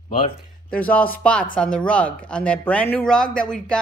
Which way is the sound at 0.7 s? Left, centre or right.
Centre.